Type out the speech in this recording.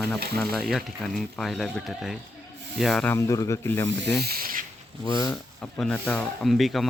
आपणाला या ठिकाणी पाहायला भेटत आहे या रामदुर्ग किल्ल्यामध्ये. व आपण आता अंबिका.